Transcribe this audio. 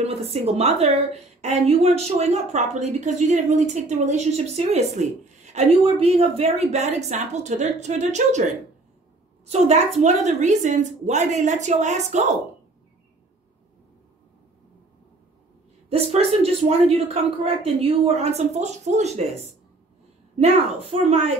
With a single mother and you weren't showing up properly because you didn't really take the relationship seriously. And you were being a very bad example to their children. So that's one of the reasons why they let your ass go. This person just wanted you to come correct and you were on some foolishness. Now, for my